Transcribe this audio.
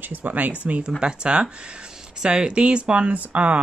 Which is what makes them even better. So these ones are